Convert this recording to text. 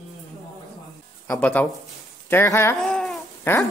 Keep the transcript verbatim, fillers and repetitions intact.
अब बताओ क्या खाया है?